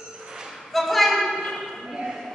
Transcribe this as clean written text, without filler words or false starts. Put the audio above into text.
Go climb.